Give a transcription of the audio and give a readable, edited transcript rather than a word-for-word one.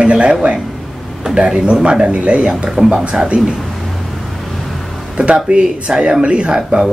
Menyeleweng dari norma dan nilai yang berkembang saat ini. Tetapi saya melihat bahwa